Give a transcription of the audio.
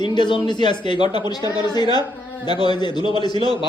তিনটে জন নিছি আজকে, এই ঘরটা পরিষ্কার করেছে এরা। দেখো এই যে ধুলোবালি ছিল।